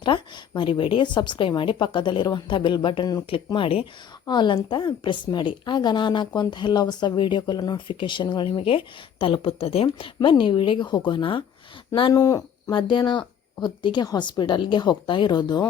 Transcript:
ಮರಿಬೇಡಿ. ಸಬ್ಸ್ಕ್ರೈಬ್ ಮಾಡಿ, ಪಕ್ಕದಲ್ಲಿರುವಂಥ bell button click ಮಾಡಿ, ಆಲ್ ಅಂತ ಪ್ರೆಸ್ ಮಾಡಿ. ಆಗ ನಾನು ಹಾಕುವಂಥ ಎಲ್ಲ ಹೊಸ ವೀಡಿಯೋಗಳ ನೋಟಿಫಿಕೇಷನ್ಗಳು ನಿಮಗೆ ತಲುಪುತ್ತದೆ. ಬನ್ನಿ, ವಿಡಿಯೋಗೆ ಹೋಗೋಣ. ನಾನು ಮಧ್ಯಾಹ್ನ ಹೊತ್ತಿಗೆ ಹಾಸ್ಪಿಟಲ್ಗೆ ಹೋಗ್ತಾ ಇರೋದು.